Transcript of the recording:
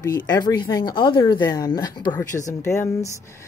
Be everything other than brooches and pins.